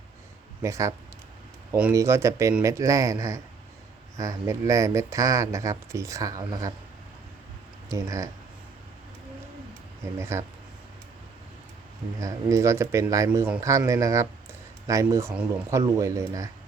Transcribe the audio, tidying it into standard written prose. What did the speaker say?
ไหมครับ องค์นี้ก็จะเป็นเม็ดแร่นะฮะ เม็ดแร่เม็ดธาตุนะครับ สีขาวนะครับ นี่นะฮะ เห็นไหมครับ นี่ฮะนี่ก็จะเป็นลายมือของท่านเลยนะครับ ลายมือของหลวงพ่อรวยเลยนะ